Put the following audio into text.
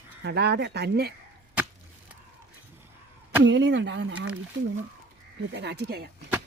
നടാതെ തന്നെ മേളിൽ നിന്നുണ്ടാകുന്ന ആ വിത്ത് വീണ് കിളുത്ത കാച്ചിക്കായ.